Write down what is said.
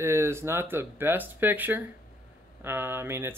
Is not the best picture. I mean, it's